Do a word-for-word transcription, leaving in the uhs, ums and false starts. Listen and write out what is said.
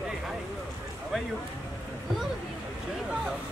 How are you?